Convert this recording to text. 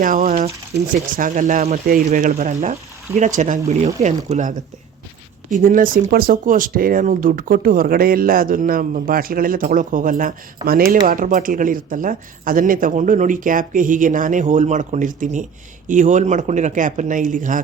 ಯಾವ ಇನ್ಸೆಕ್ಟ್ಸ್ ಆಗಲ್ಲ ಮತ್ತು ಇರುವೆಗಳು ಬರಲ್ಲ, ಗಿಡ ಚೆನ್ನಾಗಿ ಬೆಳೆಯೋಕ್ಕೆ ಅನುಕೂಲ ಆಗುತ್ತೆ. ಇದನ್ನು ಸಿಂಪಡಿಸೋಕ್ಕೂ ಅಷ್ಟೇ, ನಾನು ದುಡ್ಡು ಕೊಟ್ಟು ಹೊರಗಡೆ ಎಲ್ಲ ಅದನ್ನು ಬಾಟ್ಲ್ಗಳೆಲ್ಲ ತೊಗೊಳಕ್ಕೆ ಹೋಗಲ್ಲ. ಮನೆಯಲ್ಲೇ ವಾಟರ್ ಬಾಟ್ಲ್ಗಳಿರುತ್ತಲ್ಲ, ಅದನ್ನೇ ತೊಗೊಂಡು ನೋಡಿ ಕ್ಯಾಪ್ಗೆ ಹೀಗೆ ನಾನೇ ಹೋಲ್ ಮಾಡ್ಕೊಂಡಿರ್ತೀನಿ. ಈ ಹೋಲ್ ಮಾಡ್ಕೊಂಡಿರೋ ಕ್ಯಾಪನ್ನು ಇಲ್ಲಿಗೆ.